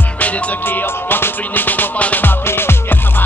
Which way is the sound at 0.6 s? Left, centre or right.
Left.